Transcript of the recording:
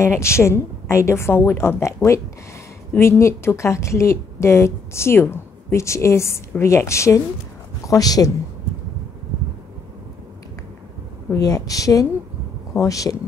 Direction, either forward or backward, we need to calculate the Q, which is reaction quotient. Reaction quotient.